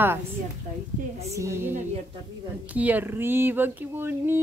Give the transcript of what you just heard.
Abierta, ¿viste? Ahí sí. Bien abierta arriba. Aquí arriba, qué bonito.